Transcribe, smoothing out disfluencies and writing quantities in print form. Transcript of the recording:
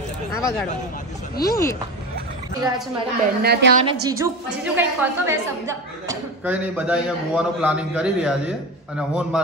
આવા ગાડો. ગયા છે મારી બેનના ત્યાં અને જીજુ, જીજુ કંઈક કહો તો બે શબ્દ. કઈ નહીં, બધા અહીંયા ગોવાનો પ્લાનિંગ કરી રહ્યા છે અને હું.